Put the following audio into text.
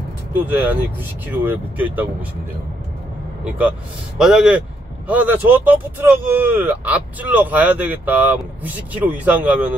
속도 제한이 90km에 묶여 있다고 보시면 돼요. 그러니까 만약에 아, 나 저 덤프트럭을 앞질러 가야 되겠다, 90km 이상 가면은.